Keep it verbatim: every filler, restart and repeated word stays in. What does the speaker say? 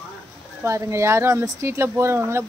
பாருங்க, யாரும் அந்த ஸ்ட்ரீட்டில் போகிறவங்கள.